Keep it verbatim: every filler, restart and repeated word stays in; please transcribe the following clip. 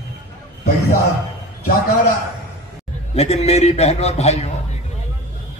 पैसा क्या कह रहा है? लेकिन मेरी बहनों और भाइयों।